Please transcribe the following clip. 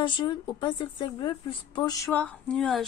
Jaune au pastel sec bleu plus pochoir nuage.